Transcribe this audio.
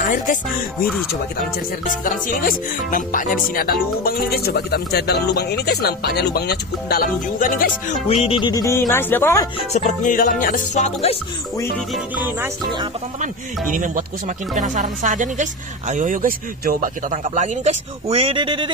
Air guys. Widih, coba kita mencari-cari di sekitaran sini guys. Nampaknya di sini ada lubang nih guys. Coba kita mencari dalam lubang ini guys. Nampaknya lubangnya cukup dalam juga nih guys. Widih, di, nice, lihat teman-teman. Sepertinya di dalamnya ada sesuatu guys. Widih, di, nice. Ini apa teman-teman? Ini membuatku semakin penasaran saja nih guys. Ayo, ayo guys, coba kita tangkap lagi nih guys. Widih, di.